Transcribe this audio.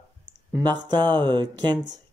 Martha Kent.